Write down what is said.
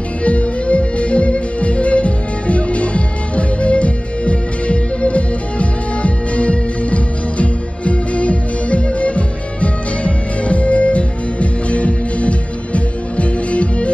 (no speech)